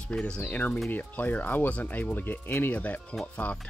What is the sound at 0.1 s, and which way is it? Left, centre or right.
Speech, centre.